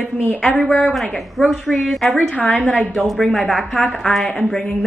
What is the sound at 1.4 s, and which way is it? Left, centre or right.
Speech, centre.